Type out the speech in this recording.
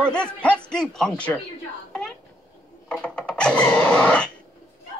This pesky puncture.